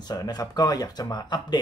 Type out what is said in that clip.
เสริญนะครับ ก็อยากจะมาอัปเดต